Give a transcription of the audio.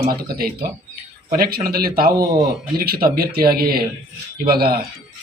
ಮಾತುಕತೆ ಇತ್ತು. ಕೊನೆ ಕ್ಷಣದಲ್ಲಿ ತಾವು ಅನಿರೀಕ್ಷಿತ ಅಭ್ಯರ್ಥಿಯಾಗಿ ಇವಾಗ.